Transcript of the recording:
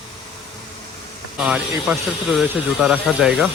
আর এই পাশটাতে রয়েছে জুতা রাখার জায়গা।